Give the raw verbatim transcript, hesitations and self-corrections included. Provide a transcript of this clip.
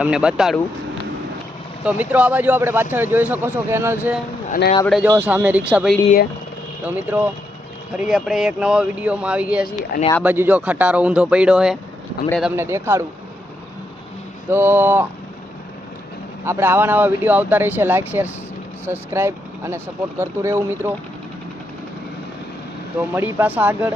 તમને બતાડું. તો મિત્રો, આ બાજુ આપણે પાછળ જોઈ શકો છો કેનલ છે અને આપણે જો સામે રિક્ષા પડી છે. તો મિત્રો, ફરી આપણે એક નવા વિડીયોમાં આવી ગયા છીએ અને આ બાજુ જો ખટારો ઊંધો પડ્યો છે, હમણાં તમને દેખાડું. તો આપણે આવા નવા વિડીયો આવતા રહેશે. Like, share, subscribe અને સપોર્ટ કરતું રહેવું મિત્રો. તો મળી પાછા આગળ.